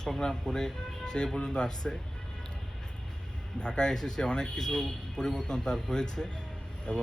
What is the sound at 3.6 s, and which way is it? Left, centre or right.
Speech, left.